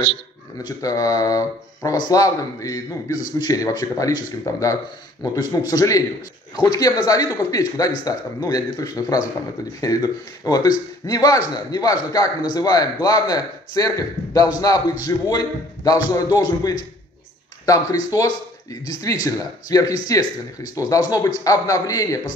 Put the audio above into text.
значит, православным, и, ну, без исключения вообще католическим там, да, вот, то есть, ну, к сожалению, хоть кем назови, только в печку, да, не ставь, там, ну, я не точную фразу там это не переведу, вот, то есть, неважно, как мы называем, главное, церковь должна быть живой, должен быть там Христос, действительно, сверхъестественный Христос, должно быть обновление.